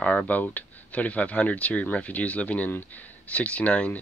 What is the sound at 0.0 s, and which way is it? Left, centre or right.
Speech, left.